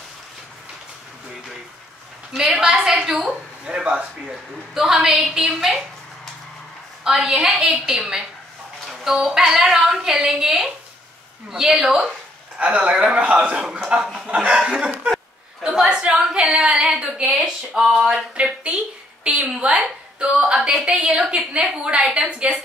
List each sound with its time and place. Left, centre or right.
2.3 s a woman's voice: centre
7.2 s a woman's voice: centre
12.5 s a woman's voice: centre